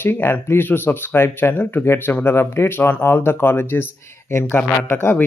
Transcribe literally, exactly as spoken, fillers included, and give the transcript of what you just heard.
And please do subscribe channel to get similar updates on all the colleges in Karnataka.